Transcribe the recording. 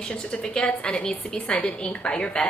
Certificates, and it needs to be signed in ink by your vet.